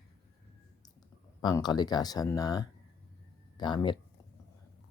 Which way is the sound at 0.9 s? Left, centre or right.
Centre.